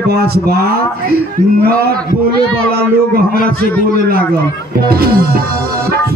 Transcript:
बास बा न बोले वाला लोग हमरा से बोले लागल।